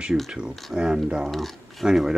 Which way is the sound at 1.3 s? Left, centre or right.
Centre.